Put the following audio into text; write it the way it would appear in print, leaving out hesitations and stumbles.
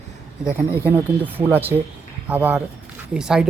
দেখেন এখানেও কিন্তু ফুল আছে, আবার এই সাইডে।